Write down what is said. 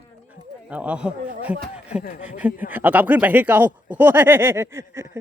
เอากลับขึ้นไปให้เก่าโอ้ย